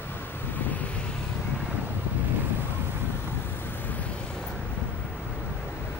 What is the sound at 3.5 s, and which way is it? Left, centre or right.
Vehicle, left.